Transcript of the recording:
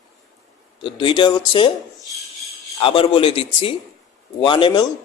তো দুইটা হচ্ছে, আবার বলে দিচ্ছি, 1 ml।